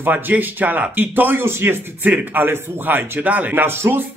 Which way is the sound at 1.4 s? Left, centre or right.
Right.